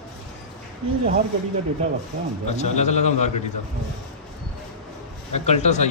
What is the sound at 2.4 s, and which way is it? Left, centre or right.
A man's voice, left.